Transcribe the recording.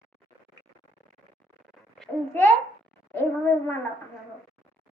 এই যে এইভাবে মালা বানাবো।